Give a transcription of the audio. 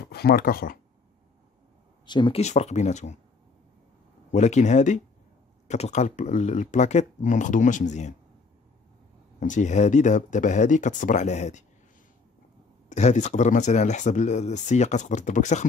في ماركة أخرى، شي ما كاينش فرق بيناتهم. ولكن هذه كتلقى ال plaquette ما مخدوماش مزيان، فهمتي؟ هذه دابا هذه كتصبر على هذه، هذه تقدر مثلا على حسب السياقه تقدر تضربك حتى.